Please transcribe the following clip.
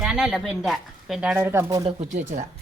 ഞാനല്ല, പെൻഡാടെ ഒരു കമ്പൗണ്ട് കുത്തി വെച്ചതാണ്.